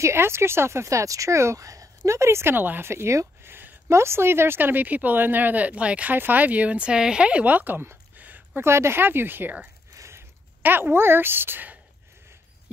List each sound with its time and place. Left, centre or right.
0.0 s a woman's voice: right
2.5 s speech: right
2.9 s speech: right
8.5 s speech: right
9.9 s a sound: right
10.6 s speech: right